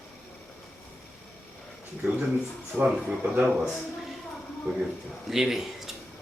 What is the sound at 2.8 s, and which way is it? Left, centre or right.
Speech, right.